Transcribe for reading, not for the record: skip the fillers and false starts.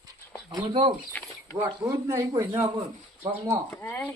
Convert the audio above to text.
અમે તો ગોઠવું જ નહીં કોઈને અમે ગામમાં.